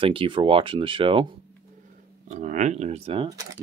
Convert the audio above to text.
Thank you for watching the show. All right, there's that.